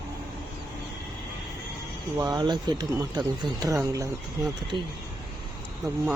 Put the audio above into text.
வாழ கிட்ட மாட்டேங்குதுன்றாங்களே, அந்த மாதிரி இந்த.